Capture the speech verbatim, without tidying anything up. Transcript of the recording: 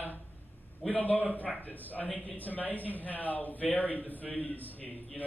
With a lot of practice. I think it's amazing how varied the food is here. You know.